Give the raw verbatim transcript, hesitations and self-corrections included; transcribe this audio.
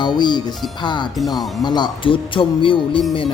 าววีกับสิพาพี่น้องมาเลาะจุดชมวิวริมแม่